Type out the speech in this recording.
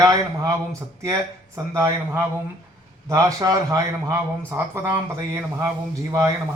நமஹ. ஓம் சத்ய சந்தாய நமஹ. ஓம் தாஷார்ஹாய நமஹ. ஓம் சாத்வதாம் பதயே நமஹ. ஓம் ஜீவாய நமஹ.